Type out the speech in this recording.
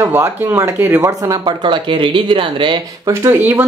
walking ಮಾಡಕ್ಕೆ rewards ಅನ್ನ ಪಡ್ಕೊಳ್ಳೋಕೆ ready ಇದ್ದೀರಾ ಅಂದ್ರೆ ಫಸ್ಟ್ ಈ ಒಂದು